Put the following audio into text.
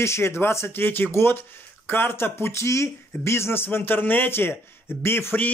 2023 год. Карта пути, бизнес в интернете, BeFree.